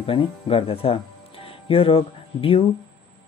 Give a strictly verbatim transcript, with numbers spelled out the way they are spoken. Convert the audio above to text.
पनि गर्दछ। यो रोग बिउ।